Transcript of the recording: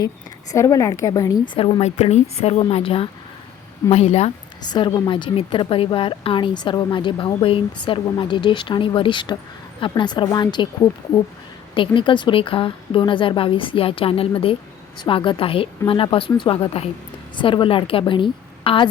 सर्व लाडक्या बहिणी, सर्व मैत्रिणी, सर्व माझ्या महिला, सर्व माझे मित्रपरिवार आणि सर्व माझे भाऊ बहीण, सर्व माझे ज्येष्ठ आणि वरिष्ठ, आपणा सर्वांचे खूप खूप टेक्निकल सुरेखा 2022 या चॅनलमध्ये स्वागत आहे. मनापासून स्वागत आहे सर्व लाडक्या बहिणी. आज.